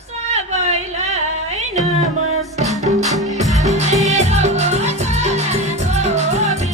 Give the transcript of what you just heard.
सबैलाई नमस्कार।